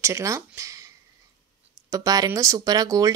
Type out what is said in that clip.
வச்சிடலாம். இப்போ பாருங்கள், சூப்பராக கோல்டன்.